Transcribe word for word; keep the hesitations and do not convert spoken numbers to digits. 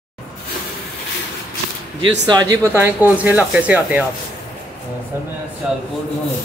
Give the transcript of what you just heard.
जी उस्ताद जी बताएं कौन से इलाके से आते हैं आप? सर मैं सियालकोट।